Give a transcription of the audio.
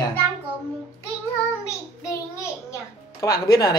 Đang có một kinh hơn bị kinh nghiệm nhỉ? Các bạn có biết là.